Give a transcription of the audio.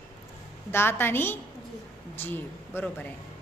दात आणि जीभ, बरोबर आहे.